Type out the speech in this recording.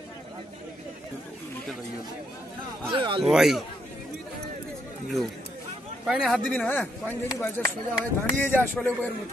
Y blue. কয়েনে হাত দিবি না, হ্যাঁ? কয়েন যদি বাচ্চা সোজা হয়ে দাঁড়িয়ে যায় শোলে বইয়ের মতো।